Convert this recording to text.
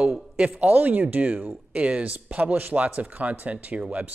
If all you do is publish lots of content to your website,